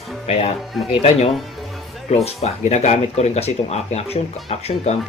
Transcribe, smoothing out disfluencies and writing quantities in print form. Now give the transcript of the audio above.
Kaya makita nyo, close pa. Ginagamit ko rin kasi itong aking action cam.